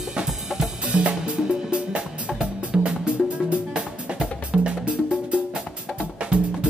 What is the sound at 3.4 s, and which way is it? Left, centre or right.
Music, right.